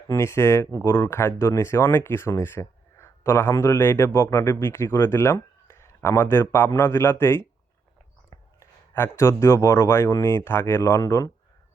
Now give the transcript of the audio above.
নিচে গরুর খাদ্য নিচে, অনেক কিছু নিচে। তো আলহামদুলিল্লাহ এইটা বকনাটি বিক্রি করে দিলাম। আমাদের পাবনা জেলাতেই এক চোদ্দীয় বড় ভাই, উনি থাকে লন্ডন।